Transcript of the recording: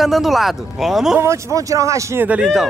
Andando do lado. Vamos? Vamos tirar um rachinha dali então.